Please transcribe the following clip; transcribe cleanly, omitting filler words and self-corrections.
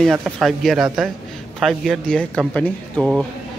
नहीं आता, 5 गियर आता है, 5 गियर दिया है कंपनी। तो।